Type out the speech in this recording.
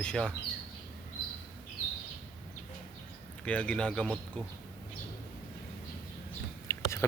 Siya. Kaya ginagamot ko. Sa